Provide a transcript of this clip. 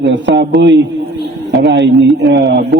Rachabwi rai ni,